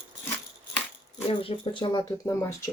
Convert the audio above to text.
Я вже почала тут намащувати.